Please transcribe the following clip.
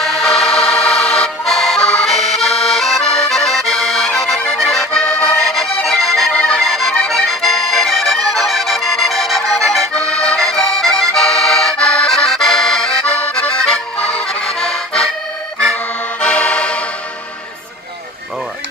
Boa.